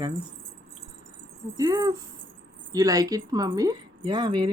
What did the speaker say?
Yes. You like it, mummy? Yeah, very.